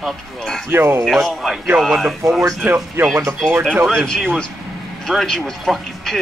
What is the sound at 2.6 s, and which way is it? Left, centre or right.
Speech, right.